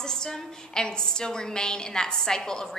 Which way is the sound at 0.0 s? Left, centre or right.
Centre.